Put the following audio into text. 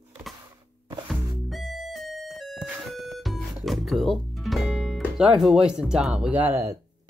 Very cool. Sorry for wasting time. We gotta.